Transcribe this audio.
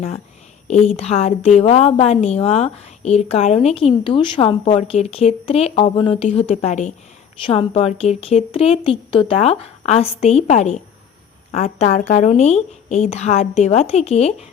না। এই ধার দেওয়া বা নেওয়া এর কারণে কিন্তু সম্পর্কের ক্ষেত্রে অবনতি হতে পারে, সম্পর্কের ক্ষেত্রে তিক্ততা আসতেই পারে। আর তার কারণেই এই ধার দেওয়া থেকে।